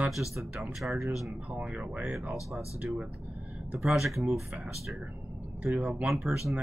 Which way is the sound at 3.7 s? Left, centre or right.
Centre.